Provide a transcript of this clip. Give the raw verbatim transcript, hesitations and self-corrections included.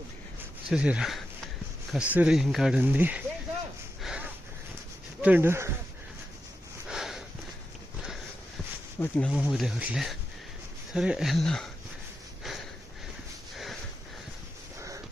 చూసారా, కస్తూరి ఇంకా ఉంది చెప్తుండు. బట్ నమ్మబుద్ధి అవ్వట్లే. సరే వెళ్దాం.